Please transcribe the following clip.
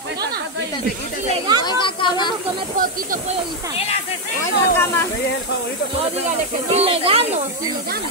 Si le gano, podemos comer poquito pollo guisado. Oiga, cama. No, dígale que si le gano, si le gano.